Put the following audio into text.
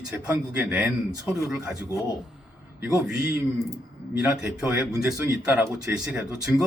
재판국에 낸 서류를 가지고 이거 위임이나 대표의 문제성이 있다라고 제시를 해도 증거.